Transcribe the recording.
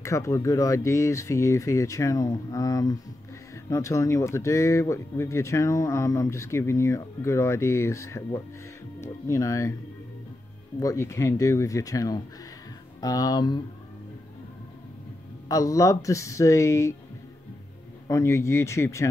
A couple of good ideas for you for your channel. Not telling you what to do with your channel. I'm just giving you good ideas. What you know, what you can do with your channel. I love to see on your YouTube channel.